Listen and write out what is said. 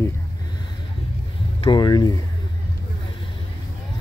Tiny.